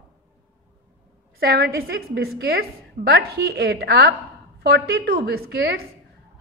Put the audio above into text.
76 biscuits, but he ate up 42 biscuits.